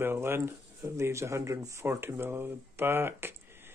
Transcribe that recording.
in. That leaves 140 mil at the back.